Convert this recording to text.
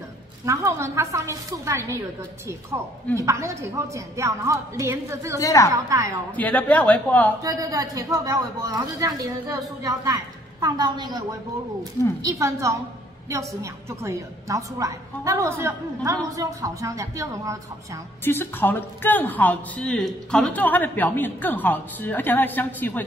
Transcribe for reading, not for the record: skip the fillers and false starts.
然后呢，它上面束带里面有一个铁扣，你把那个铁扣剪掉，然后连着这个塑胶袋哦。铁的不要微波哦。对对对，铁扣不要微波，然后就这样连着这个塑胶袋放到那个微波炉，1分钟60秒就可以了，然后出来。那如果是用烤箱，第二种的话是烤箱。其实烤了更好吃，烤了之后它的表面更好吃，而且它的香气会。